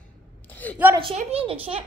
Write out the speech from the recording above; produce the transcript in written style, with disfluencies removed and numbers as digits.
Yo, the champion, the champ.